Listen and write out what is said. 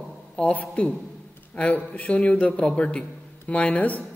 of 2. I have shown you the property, minus.